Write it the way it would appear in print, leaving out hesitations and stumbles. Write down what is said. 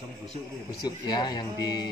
Busuk ya, yang di